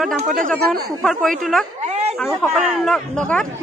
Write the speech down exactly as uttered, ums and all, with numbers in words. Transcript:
দাম্পত্য জীৱন সুখৰ কৰি তোলক আৰু সকলোৰে লগত।